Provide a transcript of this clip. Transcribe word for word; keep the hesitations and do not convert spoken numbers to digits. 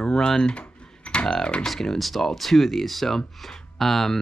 Run. Uh, we're just gonna install two of these. So, um,